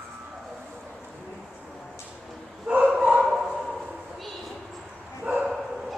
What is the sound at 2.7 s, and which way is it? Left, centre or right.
Bow-wow, right.